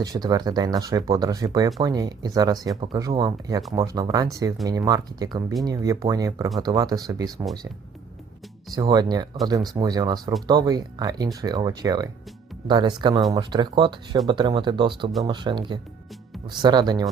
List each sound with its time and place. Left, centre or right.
0.0 s speech: centre
8.7 s speech: centre